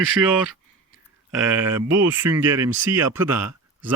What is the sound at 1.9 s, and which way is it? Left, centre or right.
Speech, right.